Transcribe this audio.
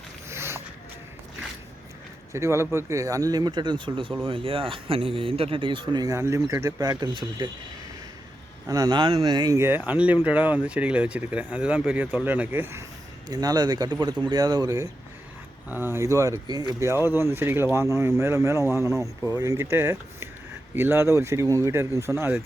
செடி வளர்ப்புக்கு அன்லிமிட்டெடுன்னு சொல்லிட்டு சொல்லுவோம் இல்லையா? நீங்கள் இன்டர்நெட் யூஸ் பண்ணுவீங்க, அன்லிமிட்டெடு பேக்குன்னு சொல்லிட்டு. ஆனால் நான் இங்கே அன்லிமிட்டடாக வந்து செடிகளை வச்சுருக்கிறேன். அதுதான் பெரிய தொல்லை எனக்கு. என்னால் அதை கட்டுப்படுத்த முடியாத ஒரு இதுவாக இருக்குது. எப்படியாவது வந்து செடிகளை வாங்கணும், மேலும் மேலும் வாங்கணும். இப்போது என்கிட்ட இல்லாத ஒரு செடி உங்கள்கிட்ட இருக்குதுன்னு சொன்னால் அதை.